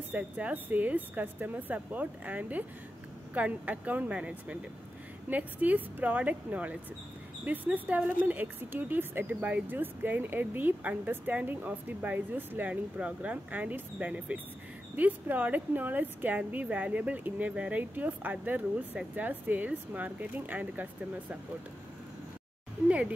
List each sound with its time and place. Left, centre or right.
0.1 s speech: right
22.8 s speech: centre